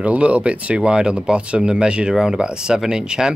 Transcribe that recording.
A little bit too wide on the bottom. They're measured around about a 7-inch hem.